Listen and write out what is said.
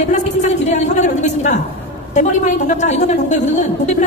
플라스틱 생산을 규제하는 협약을 만들고 있습니다. 댄버리 파인 동력자 윤석열 정부의 무능은 국제.